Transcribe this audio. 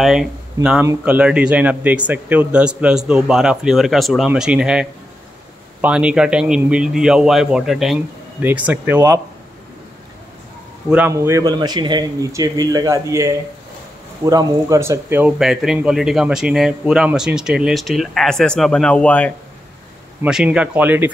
है। नाम, colour, design आप देख सकते हो। 10 + 2 12 फ्लेवर का सोडा मशीन है। पानी का टैंक इनबिल्ट दिया हुआ है, वाटर टैंक देख सकते हो आप। पूरा मूवेबल मशीन है, नीचे व्हील लगा दिए है, पूरा मूव कर सकते हो। बेहतरीन क्वालिटी का मशीन है। पूरा machine stainless steel SS में बना हुआ है। मशीन का क्वालिटी।